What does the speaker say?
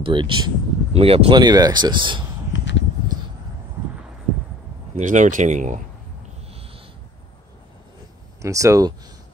Bridge. We got plenty of access. There's no retaining wall. And so